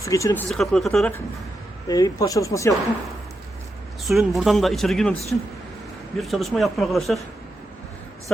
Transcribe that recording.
Su geçirimsiz katkıları katarak bir pas çalışması yaptım. Suyun buradan da içeri girmemesi için bir çalışma yaptım arkadaşlar.